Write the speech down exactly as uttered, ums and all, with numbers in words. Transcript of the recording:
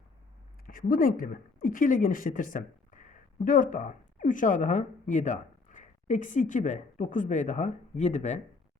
Şimdi bu denklemi iki ile genişletirsem dört A, üç A daha yedi A, eksi iki B, dokuz B daha yedi B.